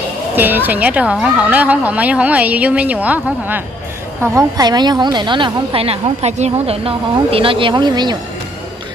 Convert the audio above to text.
Chị chẳng nhớ cho họ không họ nó không họ mà không này vô mấy nhỏ không họ à. Họ không phải mà không để nó nè, không phải nè, không phải chỉ không để nó, không tí nó chỉ không gì mấy nhỏ.